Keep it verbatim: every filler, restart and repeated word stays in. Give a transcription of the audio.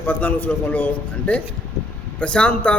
పద్నాలుగు శ్లోకంలో అంటే ప్రశాంత.